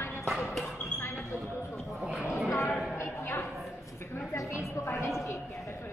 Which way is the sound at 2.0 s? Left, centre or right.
Centre.